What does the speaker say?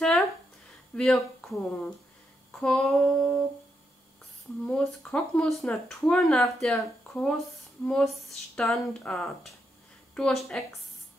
Wirkung. Kog'Maw Natur nach der Kosmos Standard. Durch.